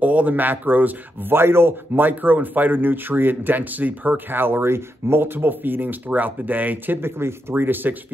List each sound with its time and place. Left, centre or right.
0.0 s speech: right
1.3 s speech: right
7.0 s speech: right